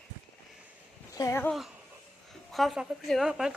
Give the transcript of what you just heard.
แล้ว ความสามารถพิเศษมัน